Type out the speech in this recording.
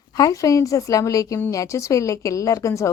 Hi friends, അസ്സലാമു അലൈക്കും. നാച്ചൂസ് വേൾഡിലേക്ക് എല്ലാവർക്കും.